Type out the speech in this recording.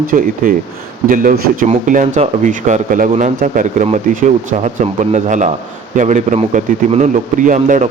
इथे जल्लोष चिमुकल्यांचा आविष्कार कलागुणांचा कार्यक्रम अतिशय उत्साहात संपन्न झाला. यावेळी प्रमुख अतिथी म्हणून लोकप्रिय आमदार डॉ.